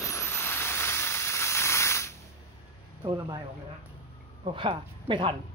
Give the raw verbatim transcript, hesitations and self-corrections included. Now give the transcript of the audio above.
ต้องระบายออกนะฮะ เพราะว่าไม่ทัน